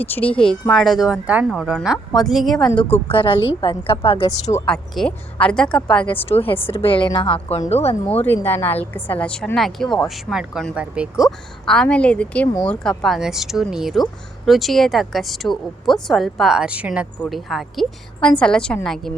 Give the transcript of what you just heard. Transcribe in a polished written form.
ಕಿಚಡಿ ಹೇಗೆ ಮಾಡೋದು ಅಂತ ನೋಡೋಣ. ಮೊದಲಿಗೆ ಒಂದು ಕುಕ್ಕರಲ್ಲಿ 1 ಕಪ್ ಆಗಷ್ಟು ಅಕ್ಕಿ, ಅರ್ಧ ಕಪ್ ಆಗಷ್ಟು ಹೆಸರುಬೇಳೆನ ಹಾಕ್ಕೊಂಡು ಒಂದು 3ರಿಂದ 4 ಸಲ ಚೆನ್ನಾಗಿ ವಾಶ್ ಮಾಡ್ಕೊಂಡು ಬರಬೇಕು. ಆಮೇಲೆ ಇದಕ್ಕೆ 3 ಕಪ್ ಆಗಷ್ಟು ನೀರು, ರುಚಿಗೆ ತಕ್ಕಷ್ಟು ಉಪ್ಪು, ಸ್ವಲ್ಪ ಅರಿಶಿಣದ ಪುಡಿ ಹಾಕಿ ಒಂದು ಸಲ ಚೆನ್ನಾಗಿ.